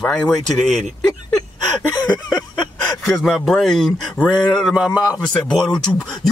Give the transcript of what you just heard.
I ain't wait to the edit. Because my brain ran out of my mouth and said, boy, don't you